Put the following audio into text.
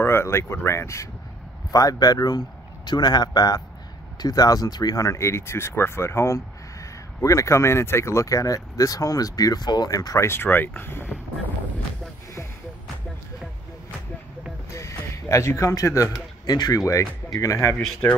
At Lakewood Ranch. 5 bedroom, 2.5 bath, 2,382 square foot home. We're going to come in and take a look at it. This home is beautiful and priced right. As you come to the entryway, you're going to have your stairwell.